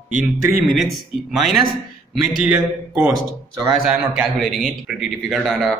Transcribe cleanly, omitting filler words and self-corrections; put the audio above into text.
in 3 minutes minus material cost. So guys, I am not calculating it, pretty difficult, and